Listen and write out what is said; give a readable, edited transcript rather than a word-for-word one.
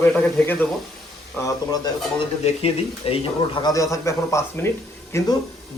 এটাকে ঢেকে দেবো। তোমাদেরকে দেখিয়ে দিই, এই যে পুরো ঢাকা দেওয়া থাকবে এখনো 5 মিনিট, কিন্তু।